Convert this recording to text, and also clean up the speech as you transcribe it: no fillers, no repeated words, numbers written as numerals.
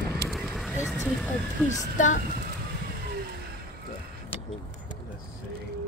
S-T-O-P, stop. Let's see.